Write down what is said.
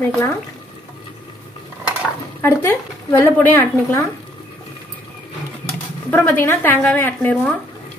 பண்ணிக்கலாம். அடுத்து வெள்ளைப்பூடையும் ஆட் பண்ணிக்கலாம். அப்புறம் பார்த்தீங்கன்னா தேங்காயும் ஆட் பண்ணிடுவோம்.